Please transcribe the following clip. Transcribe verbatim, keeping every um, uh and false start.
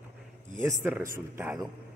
Y este resultado